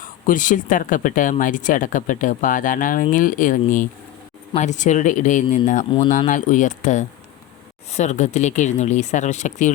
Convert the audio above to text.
കുരിശിൽ തറക്കപ്പെട്ട് മരിച്ചടക്കപ്പെട്ട് പാതാളങ്ങളിൽ ഇറങ്ങി മരിച്ചവരുടെ ഇടയിൽ നിന്ന് മൂന്നാം നാൾ ഉയർത്ത് സ്വർഗത്തിലേക്ക് എഴുന്നള്ളി സർവശക്തിയുള്ള.